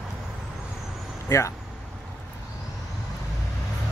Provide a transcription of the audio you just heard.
Yeah.